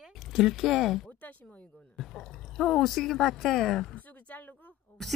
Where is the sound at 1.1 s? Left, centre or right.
Left.